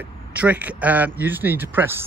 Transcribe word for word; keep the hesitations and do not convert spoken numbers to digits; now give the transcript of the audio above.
Trick, um, you just need to press